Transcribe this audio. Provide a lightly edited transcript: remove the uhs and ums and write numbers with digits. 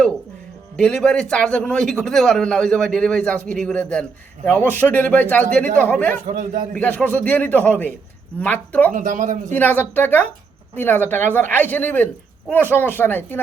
Delivery চার্জে কোনো ই করতে পারবেন না, ওই যে ভাই delivery charge free করে দেন। অবশ্যই ডেলিভারি চার্জ দিয়ে নিতে হবে, বিকাশ খরচ দিয়ে নিতে হবে। মাত্র 3000 টাকা, 3000 টাকা। হাজার আইসে নেবেন, কোনো সমস্যা নাই। তিন।